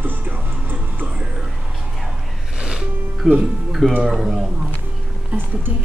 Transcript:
Good girl. As the